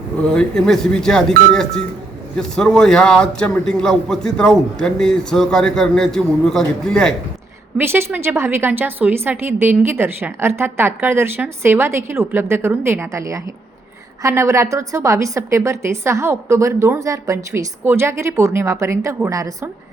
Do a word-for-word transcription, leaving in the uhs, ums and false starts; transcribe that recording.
M S C बीचे अधिकारी असतील, हे सर्व ह्या आजच्या मिटिंगला उपस्थित राहून त्यांनी सहकार्य करण्याची भूमिका घेतलेली आहे. विशेष म्हणजे भाविकांच्या सोयीसाठी देणगी दर्शन अर्थात तात्काळ दर्शन सेवा देखील उपलब्ध करून देण्यात आली आहे. हा नवरात्रोत्सव बावीस सप्टेंबर ते सहा ऑक्टोबर दोन हजार पंचवीस कोजागिरी पौर्णिमापर्यंत होणार असून.